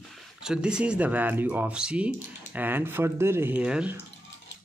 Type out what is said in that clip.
So this is the value of C, and further here.